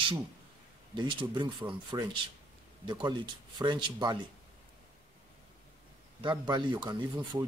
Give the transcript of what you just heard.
Shoe they used to bring from French. They call it French Bali. That Bali, you can even fold.